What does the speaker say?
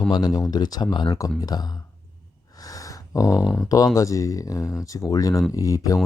고통받는 영혼들이 참 많을 겁니다. 또 한 가지 지금 올리는 이 병.